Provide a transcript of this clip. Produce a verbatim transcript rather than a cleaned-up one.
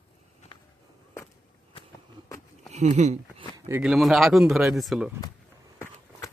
এগুলো মনে হয় আগুন ধরাই দিছিল।